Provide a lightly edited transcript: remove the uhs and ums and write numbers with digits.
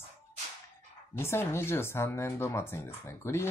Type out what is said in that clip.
2023年度末にですね、グリー